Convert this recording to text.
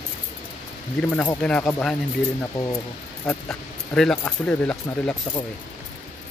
Hindi naman ako kinakabahan, hindi rin ako at relax, actually relax na relax ako eh.